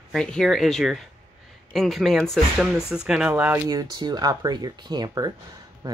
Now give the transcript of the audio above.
Right here is your InCommand system. This is going to allow you to operate your camper.